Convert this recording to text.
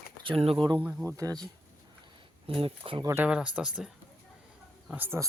প্রচণ্ড গরমের মধ্যে আছি। খলকটা এবার আস্তে আস্তে আস্তে আস্তে।